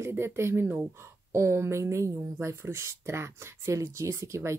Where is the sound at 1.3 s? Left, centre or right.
Right.